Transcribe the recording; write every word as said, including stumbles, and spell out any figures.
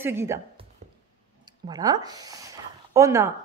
Ce guide. Voilà. On a